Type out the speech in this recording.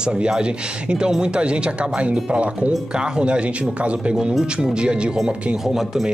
Viagem. Então muita gente acaba indo para lá com o carro, né? A gente no caso pegou no último dia de Roma, porque em Roma também.